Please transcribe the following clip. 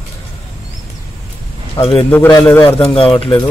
అవి ఎందుకు రాలేదో అర్థం కావట్లేదు.